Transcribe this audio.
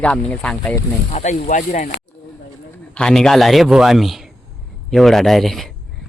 घाम निघेल सांगता येत नाही. आता युवाजी राहणार. हा निघाला रे भाऊ आम्ही एवढा डायरेक्ट.